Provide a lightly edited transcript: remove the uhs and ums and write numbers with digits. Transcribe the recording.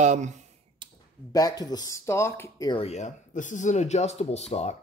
Back to the stock area. This is an adjustable stock.